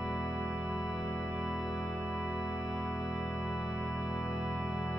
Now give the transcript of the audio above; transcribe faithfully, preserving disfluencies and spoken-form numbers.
(no speech)